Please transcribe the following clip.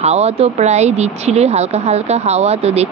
হাওয়া তো প্রায় দিচ্ছিলই, হালকা হালকা হাওয়া। তো।